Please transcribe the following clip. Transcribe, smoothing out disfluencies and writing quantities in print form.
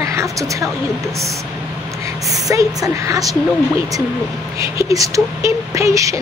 I have to tell you this. Satan has no waiting room. He is too impatient.